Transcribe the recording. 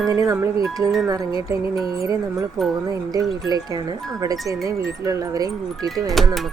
അങ്ങനെ നമ്മൾ വീട്ടിൽ നിന്ന് ഇറങ്ങിയിട്ട് ഇനി നേരെ നമ്മൾ പോകുന്ന എന്റെ വീട്ടിലേക്കാണ്. അവിടെ ചെന്ന് വീട്ടിലുള്ളവരെയും കൂട്ടിയിട്ട് വേണം നമുക്ക്.